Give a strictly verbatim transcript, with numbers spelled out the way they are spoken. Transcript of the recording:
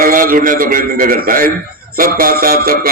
जोडण्याचा प्रयत्न करतायत. सबका साथ, सबका.